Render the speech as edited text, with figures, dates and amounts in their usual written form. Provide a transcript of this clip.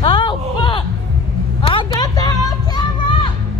Oh, fuck! I got that on camera!